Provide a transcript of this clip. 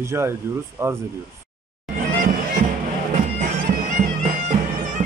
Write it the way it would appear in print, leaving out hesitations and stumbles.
Rica ediyoruz, arz ediyoruz.